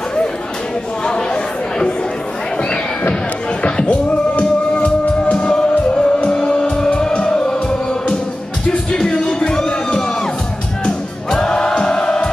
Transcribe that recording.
Just give me a little bit of that love.